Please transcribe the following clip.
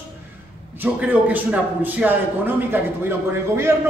Yo creo que es una pulseada económica que tuvieron con el gobierno.